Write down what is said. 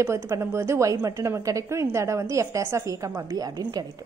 பொறுத்து பண்ணும்போது ஒய் மட்டும் நமக்கு கிடைக்கும். இந்த இடம் வந்து f dash of a comma b அப்படின்னு கிடைக்கும்.